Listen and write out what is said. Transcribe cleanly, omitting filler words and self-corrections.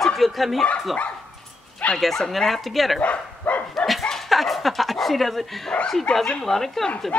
If you'll come here, look, I guess I'm going to have to get her. She doesn't want to come to me.